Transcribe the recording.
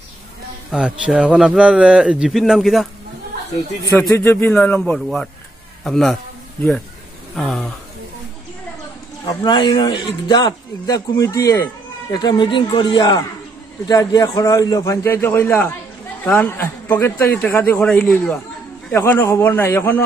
আচ্ছা, এখন আপনার জিপির নাম কিতা? সতী জিপি 9 নম্বর ওয়ার্ড। আপনার? জি। আপনার ইকদা কমিটিয়ে একটা মিটিং করিয়া এটা যে করা হইল, পঞ্চায়েতে কইলা, তান পকেট থাকি টেকা দি করাই লইলা। এখনো খবর নাই, এখনো।